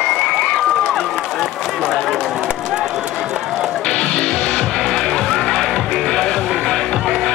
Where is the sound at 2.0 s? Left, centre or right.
Centre.